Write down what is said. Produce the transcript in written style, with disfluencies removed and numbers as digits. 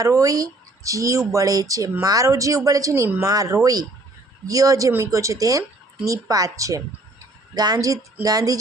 મારોય જીવ બળે છે. મારો જીવ બળે છે નહીં, મારોય. ય જે મૂક્યો છે તે નિપાત છે. ગાંધીજી.